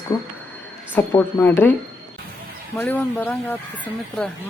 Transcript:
Support ಮಾಡಿರಿ. ಮಳಿ ಒಂದು ಬರಂಗ ಆತು ಸುಮಿತ್ರ.